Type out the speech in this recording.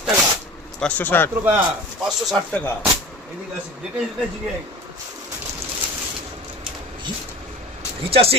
টাকা। 560। মাত্র 560 টাকা। এদিকে আসেন, যেটা যেটা জিনিস ঘিচা।